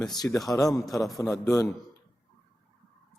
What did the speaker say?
Mescid-i Haram tarafına dön.